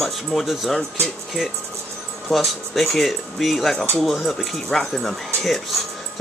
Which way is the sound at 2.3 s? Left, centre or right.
Centre.